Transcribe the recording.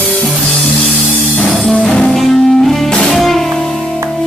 (no speech)